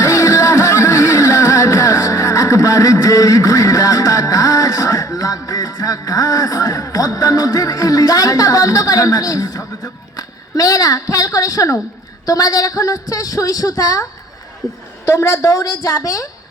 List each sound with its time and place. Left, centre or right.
0.0 s music: left
15.0 s a woman's voice: left